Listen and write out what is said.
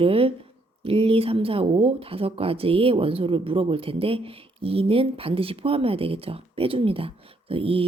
1, 2, 3, 4, 5 다섯 가지의 원소를 물어볼 텐데 2는 반드시 포함해야 되겠죠. 빼줍니다. 그래서 2.